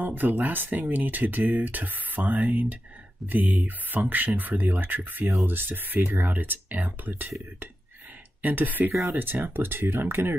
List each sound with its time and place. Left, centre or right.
0.0 s speech: right
8.4 s speech: right